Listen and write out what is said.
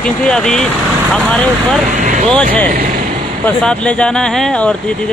क्योंकि अभी हमारे ऊपर बोझ है, प्रसाद ले जाना है और दीदी।